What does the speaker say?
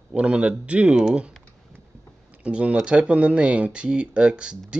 What I'm going to do is I'm going to type in the name TXD.